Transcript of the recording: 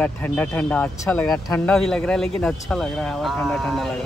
ठंडा ठंडा अच्छा लग रहा है, ठंडा भी लग रहा है लेकिन अच्छा लग रहा है, हवा ठंडा ठंडा लग रहा है।